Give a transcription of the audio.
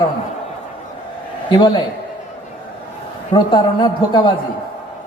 কি বলে? প্রতারণা, ধোকাবাজি।